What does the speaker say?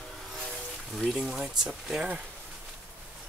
Reading lights up there.